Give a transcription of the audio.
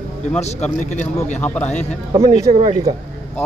विमर्श करने के लिए हम लोग यहाँ पर आए हैं। हमें नीचे करो आईडी का।